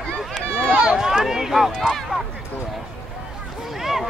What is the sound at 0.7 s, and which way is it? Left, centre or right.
Speech, centre.